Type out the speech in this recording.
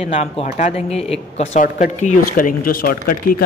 नाम को हटा देंगे, एक शॉर्टकट की यूज़ करेंगे, जो शॉर्टकट की का।